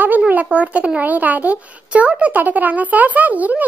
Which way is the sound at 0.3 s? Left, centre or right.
Right.